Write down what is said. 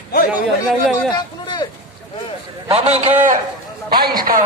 Mami khe bike skang.